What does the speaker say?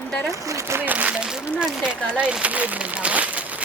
2.5 metre വരുന്നുണ്ട്. 2.25 വരുന്നുണ്ടാവാം.